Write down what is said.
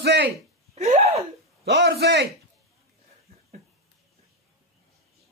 से, जोर से।